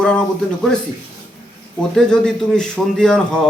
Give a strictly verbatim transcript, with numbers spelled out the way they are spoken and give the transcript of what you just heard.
কোরআন অবতীর্ণ করেছি, ওতে যদি তুমি সন্দিহান হও।